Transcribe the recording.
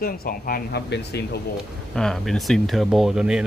เครื่อง 2,000 ครับเบนซินเทอร์โบ เบนซินเทอร์โบตัวนี้